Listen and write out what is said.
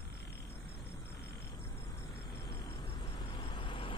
(no speech)